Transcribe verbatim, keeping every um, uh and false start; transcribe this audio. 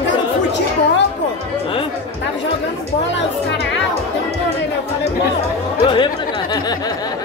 Futebol, pô. Hã? Tava jogando bola, os caras, ah, tem um goleiro. Eu falei, pô. Correr pra cá.